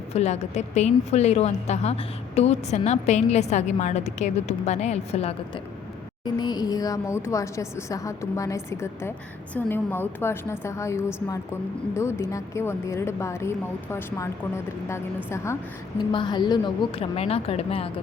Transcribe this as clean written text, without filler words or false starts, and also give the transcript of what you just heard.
Helpful ಆಗುತ್ತೆ. Painful ಇರುವಂತಹ ಟೂತ್ಸನ್ನು painless ಆಗಿ ಮಾಡೋದಕ್ಕೆ ಇದು ತುಂಬಾ ಹೆಲ್ಪ್ಫುಲ್ ಆಗುತ್ತೆ. ಹಾಗೆಯೇ ಈಗ ಮೌತ್ ವಾಶಸ್ ಸಹ ತುಂಬಾ ಸಿಗುತ್ತೆ. ಸೊ ನೀವು ಮೌತ್ ವಾಶನ್ನ ಸಹ ಯೂಸ್ ಮಾಡಿಕೊಂಡು ದಿನಕ್ಕೆ ಒಂದೆರಡು ಬಾರಿ ಮೌತ್ ವಾಶ್ ಮಾಡ್ಕೊಳೋದ್ರಿಂದಾಗಿಯೂ ಸಹ ನಿಮ್ಮ ಹಲ್ಲು ನೋವು ಕ್ರಮೇಣ ಕಡಿಮೆ ಆಗುತ್ತೆ.